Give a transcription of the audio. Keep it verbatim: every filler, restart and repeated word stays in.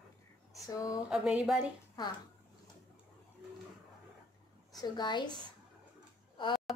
सो, अब मेरी बारी। हाँ। सो गाइस, अब।